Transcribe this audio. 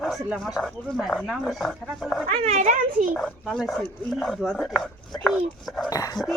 করছিলাম আশা পুরো নাই নাম হয়েছে খারাপ। আমি এটা আনছি। ভালো হয়েছে, এই দোয়া দিতে। কি?